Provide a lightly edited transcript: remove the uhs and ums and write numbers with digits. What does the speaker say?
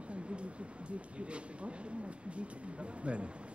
Bene.